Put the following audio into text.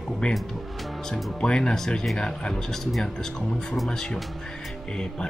Documento se lo pueden hacer llegar a los estudiantes como información para